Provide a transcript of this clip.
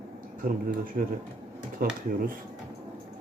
Kırmızıyı da şöyle takıyoruz.